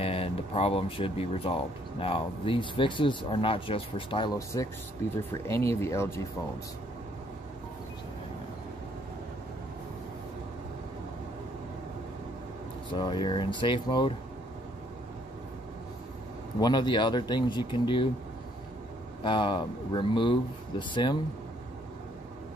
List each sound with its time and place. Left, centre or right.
0.0 s speech: left
12.9 s speech: centre
16.5 s speech: centre
19.2 s speech: left